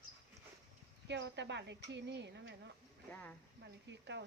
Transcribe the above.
เกี่ยวแต่บ้านเลขที่นี่นะแม่เนาะ จ้า บ้านเลขที่เก้า